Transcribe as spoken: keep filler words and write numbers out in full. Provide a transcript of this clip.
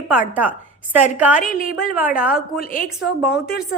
પાડતા સરકારી લેબલવાળા કુલ એકસો બોતેર.